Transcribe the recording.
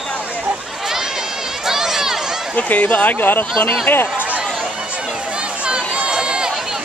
Look, Ava, I got a funny hat.